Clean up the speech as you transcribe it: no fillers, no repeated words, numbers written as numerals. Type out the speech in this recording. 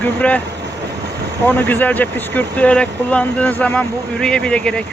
Gübre. Onu güzelce püskürtülerek kullandığın zaman bu üreye bile gerek